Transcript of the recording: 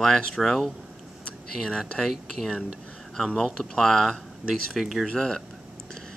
Last row, and I take and I multiply these figures up.